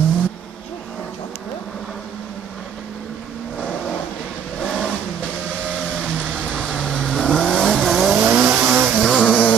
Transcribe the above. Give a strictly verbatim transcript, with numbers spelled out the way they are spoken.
(no speech)